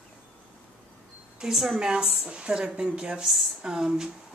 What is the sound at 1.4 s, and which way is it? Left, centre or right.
A woman's voice, centre.